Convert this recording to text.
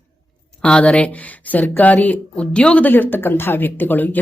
ಆದರೆ ಸರ್ಕಾರಿ ಉದ್ಯೋಗದಲ್ಲಿರ್ತಕ್ಕಂತಹ ವ್ಯಕ್ತಿಗಳು.